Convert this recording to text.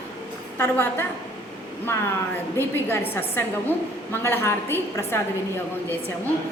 తర్వాత మా డిపి గారి సత్సంగము, మంగళహారతి, ప్రసాద వినియోగం చేశాము.